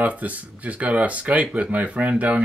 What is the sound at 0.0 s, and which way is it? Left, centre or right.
Speech, right.